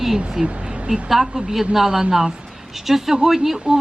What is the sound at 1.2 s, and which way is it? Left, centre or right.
Speech, right.